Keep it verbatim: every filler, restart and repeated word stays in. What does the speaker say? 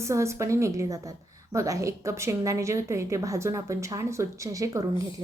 सहजपणे निघले जातात. बघा, हे एक कप शेंगदाणे जे होते ते भाजून आपण छान स्वच्छ असे करून घेतले.